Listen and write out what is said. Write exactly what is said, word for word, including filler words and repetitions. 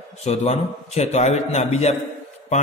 શોધવાનું છે. તો આવી રીતના બીજા.